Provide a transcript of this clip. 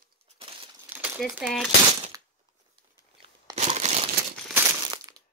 This bag.